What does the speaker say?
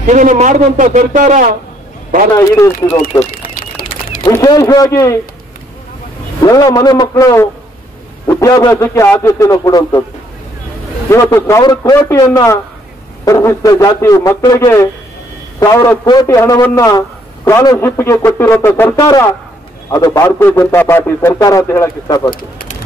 ಇದನ್ನು ಮಾಡಿದಂತ ಸರ್ಕಾರ ಬಹಳ ಈಡೇರಿಸಿರುವಂಥದ್ದು. ವಿಶೇಷವಾಗಿ ಎಲ್ಲ ಮನೆ ಮಕ್ಕಳು ವಿದ್ಯಾಭ್ಯಾಸಕ್ಕೆ ಆದ್ಯತೆಯನ್ನು ಕೊಡುವಂಥದ್ದು. ಇವತ್ತು 1000 ಕೋಟಿಯನ್ನ ಪರಿಶಿಷ್ಟ ಜಾತಿ ಮಕ್ಕಳಿಗೆ 1000 ಕೋಟಿ ಹಣವನ್ನ ಸ್ಕಾಲರ್ಶಿಪ್ಗೆ ಕೊಟ್ಟಿರುವಂತ ಸರ್ಕಾರ ಅದು ಭಾರತೀಯ ಜನತಾ ಪಾರ್ಟಿ ಸರ್ಕಾರ ಅಂತ ಹೇಳಕ್ ಇಷ್ಟಪಡ್ತೀನಿ.